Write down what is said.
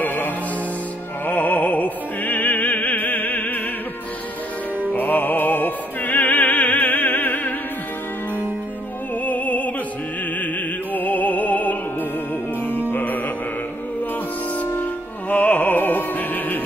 Verlass auf ihn, drum Sion und Verlass auf ihn.